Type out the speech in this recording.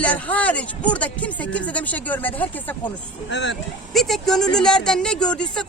Hariç burada kimse kimseden bir şey görmedi. Herkese konuşsun. Evet. Bir tek gönüllülerden ne gördüyse.